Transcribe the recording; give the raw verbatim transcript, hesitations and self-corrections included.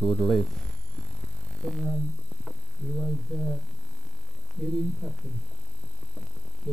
Good race. Um, he was uh, very impressive.